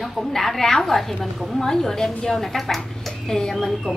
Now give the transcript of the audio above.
Nó cũng đã ráo rồi thì mình cũng mới vừa đem vô nè các bạn. Thì mình cũng